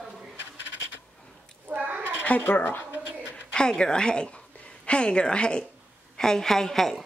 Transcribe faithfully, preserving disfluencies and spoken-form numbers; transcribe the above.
Hey, girl. Hey, girl, hey. Hey, girl, hey. Hey, hey, hey.